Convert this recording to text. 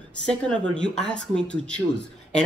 Second of all, you ask me to choose. And